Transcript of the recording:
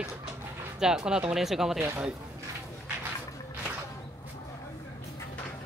じゃあこの後も練習頑張ってください。はい。